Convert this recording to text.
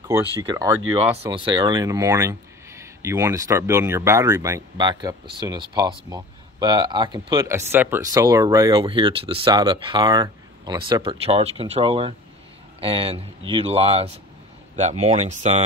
Of course, you could argue also and say early in the morning, you want to start building your battery bank back up as soon as possible. But I can put a separate solar array over here to the side up higher on a separate charge controller and utilize that morning sun.